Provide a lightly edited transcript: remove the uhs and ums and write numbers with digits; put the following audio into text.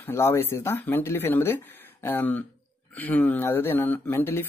லாவைசியர் தான். மென்டலீஃப் என்பது அதாவது என்ன, மென்டலீஃப்.